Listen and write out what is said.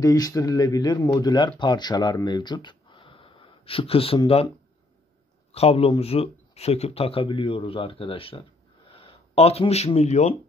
Değiştirilebilir modüler parçalar mevcut. Şu kısımdan kablomuzu söküp takabiliyoruz arkadaşlar. 60 milyon.